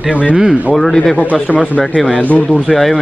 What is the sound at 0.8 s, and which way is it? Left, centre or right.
Speech, centre.